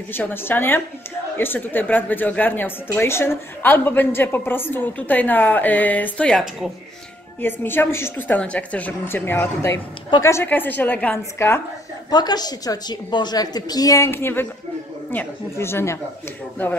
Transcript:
Wisiał na ścianie. Jeszcze tutaj brat będzie ogarniał situation, albo będzie po prostu tutaj na stojaczku. Jest misia, musisz tu stanąć, jak chcesz, żebym cię miała tutaj. Pokaż, jaka jesteś elegancka. Pokaż się cioci. Boże, jak ty pięknie wyglądasz. Nie, mówi, że nie. Dobra.